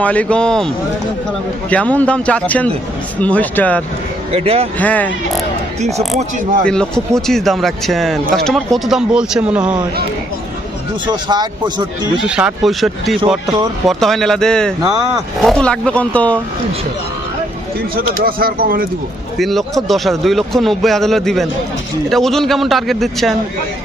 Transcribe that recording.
আলাইকুম। কেমন দাম চাচ্ছেন মহিষটার? এটা? হ্যাঁ। 325 ভাই। 3,25,000 দাম রাখছেন। কাস্টমার কত দাম বলছে মনে হয়? 260, 65। 260, 65। 70। পড়তে হয় নেলাদে? না। কত লাগবে কোন তো? 300 তো 10,000 কম হলে দিব। 3,10,000, 2,90,000 হলে দিবেন। এটা ওজন কেমন টার্গেট দিচ্ছেন?